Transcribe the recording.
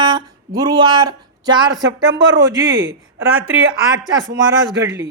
गुरुवार 4 सप्टेंबर रोजी रात्री 8च्या सुमारास घडली.